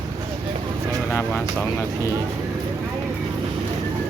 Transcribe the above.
ใช้เวลาประมาณ2 นาที